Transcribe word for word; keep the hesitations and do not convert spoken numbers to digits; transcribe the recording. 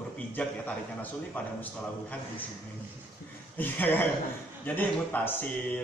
Berpijak ya tariknya Rasul ini pada mustalahul hadis ini. Iya kan? Jadi mutasil.